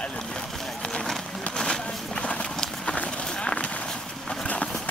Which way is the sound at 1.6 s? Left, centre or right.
Left.